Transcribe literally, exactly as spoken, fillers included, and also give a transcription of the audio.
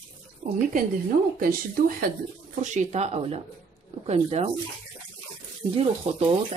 وملي كندهنو كنشدو واحد فرشيطه اولا وكنبداو نديرو خطوط.